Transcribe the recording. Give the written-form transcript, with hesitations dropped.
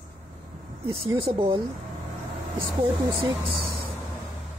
Is usable. Is 426.